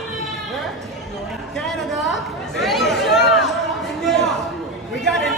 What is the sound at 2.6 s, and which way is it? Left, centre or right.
Chatter, centre.